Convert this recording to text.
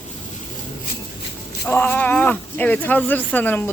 Aa, evet, hazır sanırım bu.